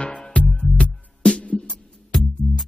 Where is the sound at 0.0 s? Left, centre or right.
Left.